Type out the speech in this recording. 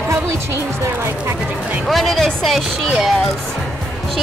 Probably change their like packaging thing. What do they say she is? She